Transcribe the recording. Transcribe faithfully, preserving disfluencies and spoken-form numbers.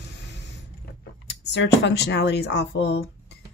Search functionality is awful.